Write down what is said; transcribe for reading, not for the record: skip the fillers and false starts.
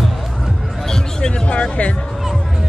Doing the parking.